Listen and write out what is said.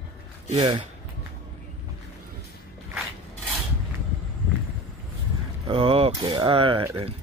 Yeah. Okay, alright then.